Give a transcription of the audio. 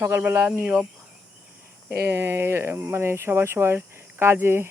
সকালবেলা নীরব, মানে সবাই সবার কাজে।